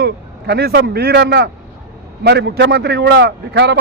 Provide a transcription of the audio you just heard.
కనీసం మీరన్నా మరి ముఖ్యమంత్రి కూడా వికారాబాద్.